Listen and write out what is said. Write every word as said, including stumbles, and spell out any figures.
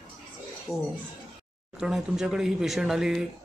हो. कारण आहे तुमच्याकडे ही पेशंट आली.